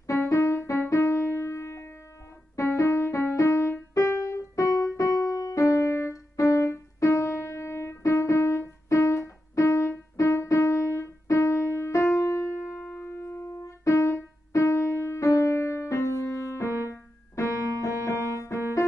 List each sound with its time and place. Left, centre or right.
0.0 s music: left
12.9 s keyboard: left
17.4 s music: left